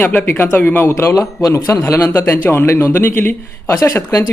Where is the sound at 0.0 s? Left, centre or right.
Left.